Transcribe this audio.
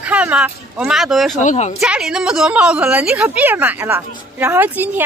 看吗？我妈都会说家里那么多帽子了，你可别买了。然后今天。